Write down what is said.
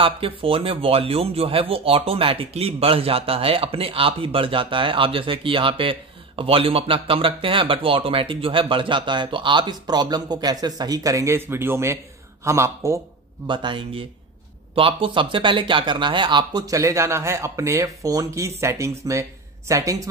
आपके फ़ोन में वॉल्यूम जो है वो ऑटोमेटिकली बढ़ जाता है, अपने आप ही बढ़ जाता है। आप जैसे कि यहाँ पे वॉल्यूम अपना कम रखते हैं बट वो ऑटोमेटिक जो है बढ़ जाता है। तो आप इस प्रॉब्लम को कैसे सही करेंगे इस वीडियो में हम आपको बताएंगे। तो आपको सबसे पहले क्या करना है, आपको चले जाना है अपने फ़ोन की सेटिंग्स में। सेटिंग्स।